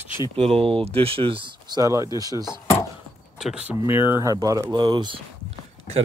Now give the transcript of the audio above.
Cheap little dishes, satellite dishes. Took some mirror I bought at Lowe's. Cut